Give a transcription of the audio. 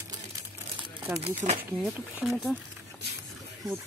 Так, здесь ручки нету почему-то. Вот.